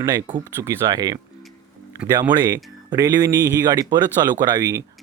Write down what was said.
निर्णय खूप चुकीचा आहे. त्यामुळे रेल्वेनी ही गाडी परत चालू करावी.